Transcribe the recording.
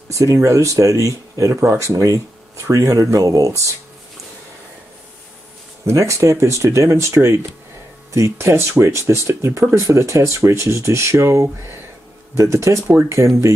Sitting rather steady at approximately 300 millivolts. The next step is to demonstrate the test switch. The purpose for the test switch is to show that the test board can be